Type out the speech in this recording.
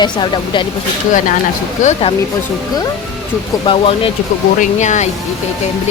Biasa budak-budak ni pun suka, anak-anak suka, kami pun suka. Cukup bawangnya, cukup gorengnya, ikan-ikan yang beli.